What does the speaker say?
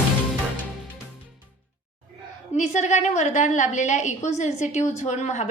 निसर्गाने वरदान लाभलेल्या eco sensitive zone.